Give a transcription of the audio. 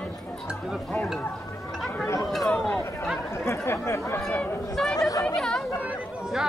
Nein, das seid ihr alle. Ja.